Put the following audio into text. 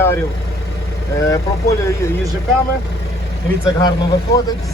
Прополюю їжаками. Дивіться, як гарно виходить.